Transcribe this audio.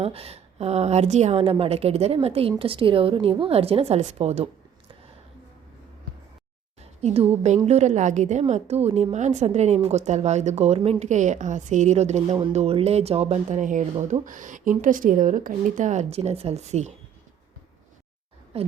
ಅರ್ಜಿ ಆಹ್ವಾನ ಮಾಡೋಕ್ಕೆ ಹೇಳಿದ್ದಾರೆ ಮತ್ತು ಇಂಟ್ರೆಸ್ಟ್ ಇರೋರು ನೀವು ಅರ್ಜಿನ ಸಲ್ಲಿಸ್ಬೋದು. ಇದು ಬೆಂಗಳೂರಲ್ಲಾಗಿದೆ ಮತ್ತು ನಿಮ್ಹಾನ್ಸ್ ಅಂದರೆ ನಿಮ್ಗೆ ಗೊತ್ತಲ್ವಾ, ಇದು ಗೌರ್ಮೆಂಟ್ಗೆ ಸೇರಿರೋದ್ರಿಂದ ಒಂದು ಒಳ್ಳೆಯ ಜಾಬ್ ಅಂತಲೇ ಹೇಳ್ಬೋದು. ಇಂಟ್ರೆಸ್ಟ್ ಇರೋರು ಖಂಡಿತ ಅರ್ಜಿನ ಸಲ್ಲಿಸಿ.